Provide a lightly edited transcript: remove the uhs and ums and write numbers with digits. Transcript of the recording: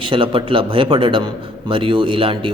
శిక్షల పట్ల భయపడడం మరియు ఇలాంటి.